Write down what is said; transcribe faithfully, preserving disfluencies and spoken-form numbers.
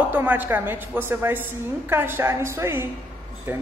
Automaticamente você vai se encaixar nisso aí, entendeu?